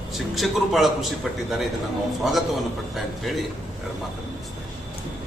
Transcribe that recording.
ಶಿಕ್ಷಕರು ಬಹಳ ಖುಷಿ ಪಟ್ಟಿದ್ದಾರೆ. ಇದನ್ನು ನಾವು ಸ್ವಾಗತವನ್ನು ಪಡ್ತಾ ಅಂತ ಹೇಳಿ ಎರಡು ಮಾತನ್ನು ಮುಗಿಸ್ತೇನೆ.